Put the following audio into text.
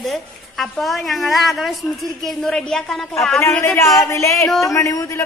അപ്പൊ ഞങ്ങൾ ആകെ വിഷമിച്ചിരിക്കുന്നു റെഡിയാക്കാനൊക്കെ. അപ്പൊ ഞങ്ങള് രാവിലെ 8 മണി മുതൽ.